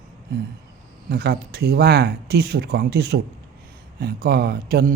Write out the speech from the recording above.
นะครับ ถือว่าที่สุดของที่สุด ก็จน